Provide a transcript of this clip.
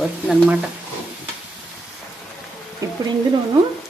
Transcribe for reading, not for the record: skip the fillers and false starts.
వస్తుందన్నమాట. ఇప్పుడు ఇందులోనూ